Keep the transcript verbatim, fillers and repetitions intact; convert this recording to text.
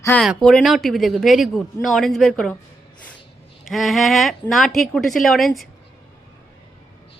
হ্যাঁ, পড়ে নাও, টিভি দেখবে। Very good. না, অরেঞ্জ বের করো। হ্যাঁ হ্যাঁ হ্যাঁ, না, ঠিক উঠেছিল অরেঞ্জ।